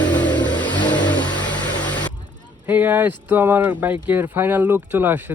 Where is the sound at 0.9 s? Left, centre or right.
Centre.